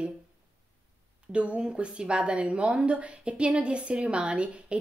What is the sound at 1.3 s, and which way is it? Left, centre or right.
A woman's voice, right.